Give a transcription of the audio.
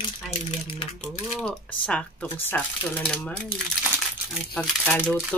Ayan na po. Saktong-sakto na naman ang pagkaluto.